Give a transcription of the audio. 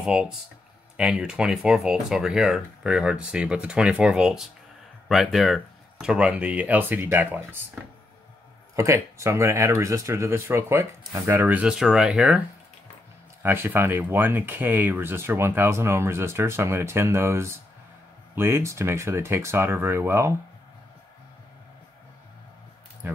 Volts and your 24 volts over here. Very hard to see, but the 24 volts right there to run the LCD backlights. Okay, so I'm going to add a resistor to this real quick. I've got a resistor right here. I actually found a 1K resistor, 1000 ohm resistor, so I'm going to tin those leads to make sure they take solder very well. There.